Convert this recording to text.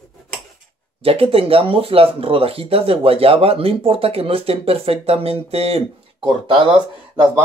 Ya que tengamos las rodajitas de guayaba, no importa que no estén perfectamente cortadas, las vamos